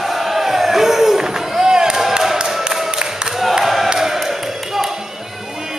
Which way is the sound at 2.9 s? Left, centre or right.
Right.